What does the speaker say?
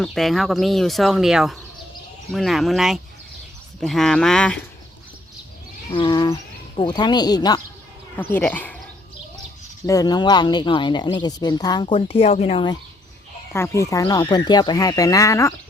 แตงเฮาก็มีอยู่ซองเดียว มื้อหน้ามื้อใน ไปหามา ปลูกทางนี้อีกเนาะ ทางพี่แหละ เดินว่างๆเล็กหน่อยแหละอันนี้ก็จะเป็นทางคนเที่ยวพี่น้องเลย ทางพี่ทางน้องเพิ่นเที่ยวไปให้ไปหน้าเนาะ